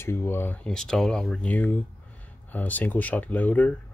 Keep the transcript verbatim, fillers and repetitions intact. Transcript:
To uh, install our new uh, single shot loader.